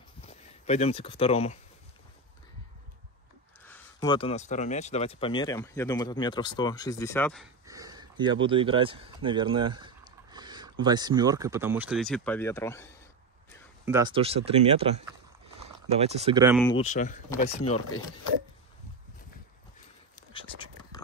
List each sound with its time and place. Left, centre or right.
0.2 s speech: centre
3.6 s speech: centre
7.6 s speech: centre
13.8 s speech: centre
16.6 s speech: centre